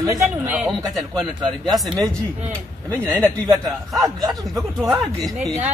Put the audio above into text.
Nadhani umeenda. Mkate alikuwa anatuharibia semeji. Semeji naenda tu hivi hata hug, hata nipeko tu hug. Semeji.